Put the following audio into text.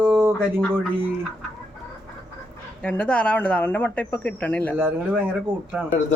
കരിങ്കോഴി. രണ്ട് താറാവുണ്ട്. താറാവിന്റെ മുട്ട ഇപ്പൊ കിട്ടണില്ല. എല്ലാരും കൂടി ഭയങ്കര കൂട്ടാണ്.